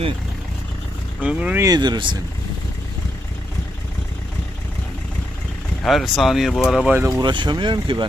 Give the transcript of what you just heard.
Ömrünü yedirirsin. Her saniye bu arabayla uğraşamıyorum ki ben.